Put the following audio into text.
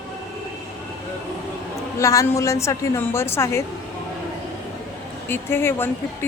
लहान मुलांसाठी नंबर्स आहेत. इथे हे 150.